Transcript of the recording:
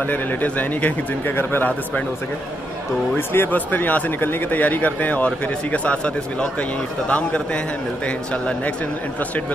वाले रिलेटिव्स हैं नहीं कि जिनके घर पे रात स्पेंड हो सके, तो इसलिए बस फिर यहाँ से निकलने की तैयारी करते हैं और फिर इसी के साथ साथ इस व्लॉग का यहीं इख्तिताम करते हैं। मिलते हैं इंशाल्लाह नेक्स्ट इंटरेस्टेड।